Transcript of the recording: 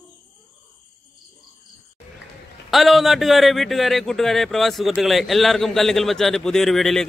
Hello നാട്ടുകാരെ, വീട്ടുകാരെ, കൂട്ടുകാരെ, പ്രവാസി സുഹൃത്തുക്കളെ, എല്ലാവർക്കും കല്ലിങ്കൽ മച്ചാന്റെ പുതിയൊരു വീഡിയോയിലേക്ക്.